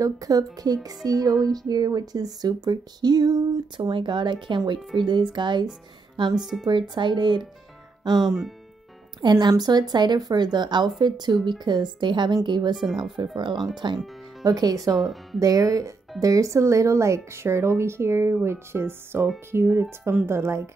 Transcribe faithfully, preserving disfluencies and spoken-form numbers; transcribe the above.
Cupcake seed over here, which is super cute. Oh my god, I can't wait for this, guys. I'm super excited. Um, and I'm so excited for the outfit too, because they haven't gave us an outfit for a long time. Okay, so there there's a little like shirt over here, which is so cute. It's from the like